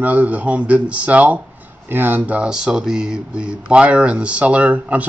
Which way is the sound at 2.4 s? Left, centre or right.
Centre.